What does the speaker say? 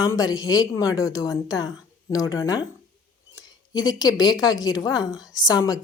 ಸಾಂಬಾರು ಹೇಗೆ ಮಾಡೋದು ಅಂತ ನೋಡೋಣ. ಇದಕ್ಕೆ ಬೇಕಾಗಿರುವ ಸಾಮಗ್ರಿ.